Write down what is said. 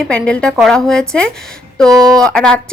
প্যান্ডেলটা করা হয়েছে। তো রাত্রি।